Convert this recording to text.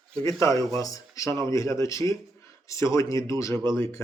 Вітаю вас, шановні глядачі. Сьогодні дуже велика